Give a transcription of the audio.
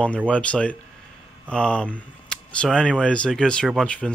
On their website. So anyways, it goes through a bunch of